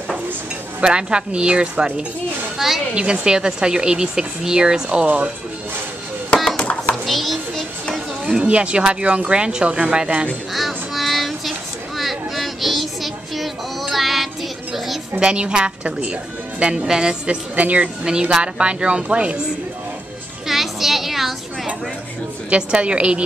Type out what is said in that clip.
But I'm talking years, buddy. What? You can stay with us till you're 86 years old. I'm 86 years old? Yes, you'll have your own grandchildren by then. When I'm 86 years old, I have to leave. Then you have to leave. Then you got to find your own place. Can I stay at your house forever? Just till you're 80.